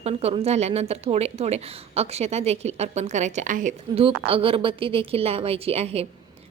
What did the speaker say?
अर्पण करून झाल्यानंतर थोडे थोडे अक्षता देखील अर्पण करायच्या आहेत. धूप अगरबत्ती देखील लावायची आहे.